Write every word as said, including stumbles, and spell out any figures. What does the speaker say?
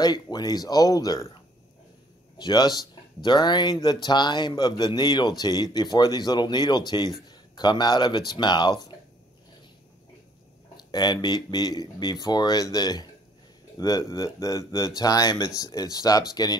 When he's older. Just during the time of the needle teeth, before these little needle teeth come out of its mouth, and be, be before the the, the, the, the time it's it stops getting